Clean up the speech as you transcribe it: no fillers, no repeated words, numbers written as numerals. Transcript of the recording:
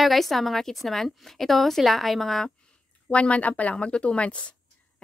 Guys, sa mga kids naman, ito sila ay mga 1 month up pa lang, magto 2 months.